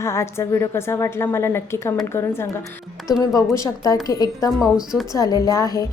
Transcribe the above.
हा आजचा व्हिडिओ कसा वाटला मला नक्की कमेंट करून सांगा. तुम्ही बघू शकता की एकदम मऊसूत झालेले आहे.